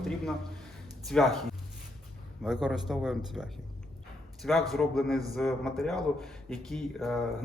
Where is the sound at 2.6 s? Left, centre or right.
Centre.